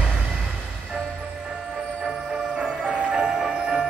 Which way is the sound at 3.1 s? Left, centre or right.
Centre.